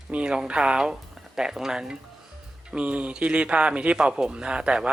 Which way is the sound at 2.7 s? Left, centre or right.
Right.